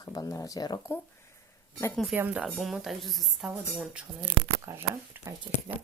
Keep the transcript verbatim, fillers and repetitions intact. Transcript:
Chyba na razie roku. Jak mówiłam, do albumu także zostało dołączone, że pokażę. Czekajcie chwilę.